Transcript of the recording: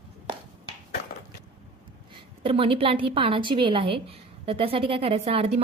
तर मनी प्लांट ही पानाची वेल आहे, तर त्यासाठी काय करायचं, अर्धी